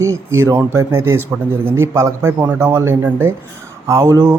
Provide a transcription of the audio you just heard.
ఈ రౌండ్ పైప్ని అయితే వేసుకోవడం జరిగింది. ఈ పలక పైప్ ఉండటం వల్ల ఏంటంటే ఆవులు